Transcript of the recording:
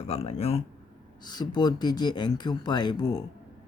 잠깐만요. 스포티지 MQ5.